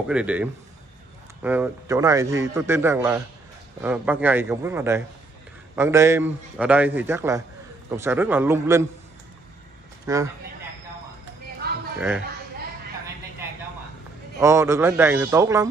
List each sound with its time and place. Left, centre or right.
0.1 s a man's voice: centre
10.0 s speech: centre
11.6 s a sound: right
14.4 s a man's voice: centre